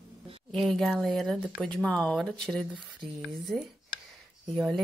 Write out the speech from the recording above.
E aí, galera, depois de uma hora, tirei do freezer. E olha.